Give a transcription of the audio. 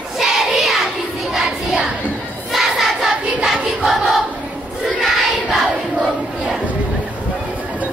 Sheria kizingatia. Sasa twafika kikomo, tunaimba wimbo mpya.